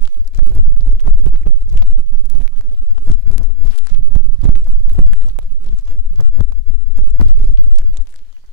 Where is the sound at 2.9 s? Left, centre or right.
Left.